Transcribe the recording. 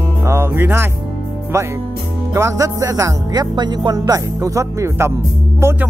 1200. Vậy các bác rất dễ dàng ghép với những con đẩy công suất ví dụ tầm 400.